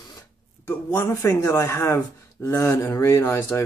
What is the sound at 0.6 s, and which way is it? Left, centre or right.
Speech, left.